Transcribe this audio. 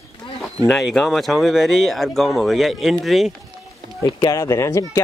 नहीं गाँव में छाव में बेरी और गाँव में हो गया एंट्री। एक क्या धरिया।